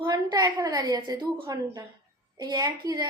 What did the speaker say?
ঘন্টা এখানে দাঁড়িয়ে আছে, 2 ঘন্টা এই একই।